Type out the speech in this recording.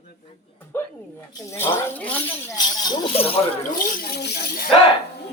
ఎవరు వీడు? ఏయ్!